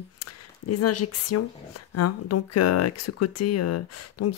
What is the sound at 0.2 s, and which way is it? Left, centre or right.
Speech, left.